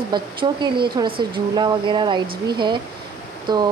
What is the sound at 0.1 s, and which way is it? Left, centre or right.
Speech, centre.